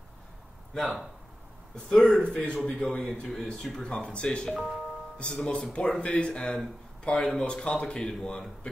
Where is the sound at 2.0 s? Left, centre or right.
Left.